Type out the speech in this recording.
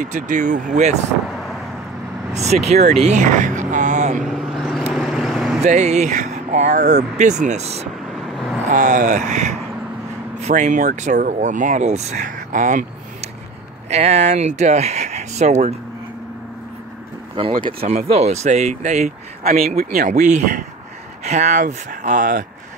To do with security. They are business frameworks or models. And so we're going to look at some of those. I mean, we have